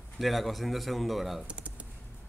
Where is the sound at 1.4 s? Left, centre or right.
Centre.